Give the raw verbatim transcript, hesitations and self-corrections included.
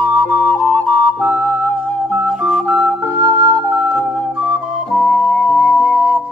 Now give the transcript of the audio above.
(no speech)